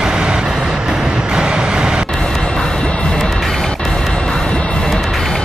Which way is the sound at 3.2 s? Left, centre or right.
Centre.